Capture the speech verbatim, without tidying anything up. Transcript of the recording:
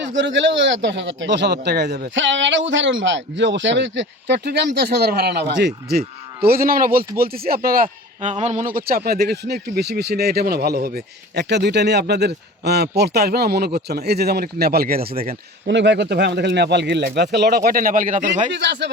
গরু গেলেও দশ হাজার টাকা। দশ হাজার টাকায় যাবে। হ্যাঁ, একটা উদাহরণ ভাই। জি অবশ্যই। চট্টগ্রাম দশ হাজার ভাড়া না ভাই। জি জি, তো ওই জন্য আমরা বলতে বলতেছি আপনারা আহ, আমার মনে করছে আপনারা দেখে শুনে একটু বেশি বেশি নেয়, এটা মনে হয় ভালো হবে। একটা দুইটা নিয়ে আপনাদের আহ, পড়তে আসবে না মনে করছে না। এই যে যেমন একটু নেপাল গির আছে দেখেন, অনেক ভাই করতে ভাই আমাদের খালি নেপাল গির লাগবে। আজকে লড়া কয়টা নেপাল গির আপনার ভাই? তিন পিস আছে।